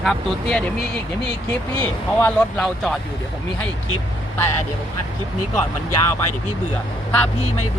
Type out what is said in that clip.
ครับตัวเตี้ยเดี๋ยวมีอีกคลิปพี่ เพราะว่ารถเราจอดอยู่เดี๋ยวผมมีให้อีกคลิป แต่เดี๋ยวผมอัดคลิปนี้ก่อนมันยาวไปเดี๋ยวพี่เบื่อ ถ้าพี่ไม่เบื่อ